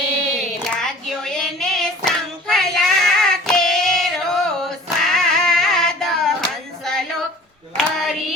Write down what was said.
લાગ્યો એને શંખલા કેરો સ્વાદ, હંસલો. હરી.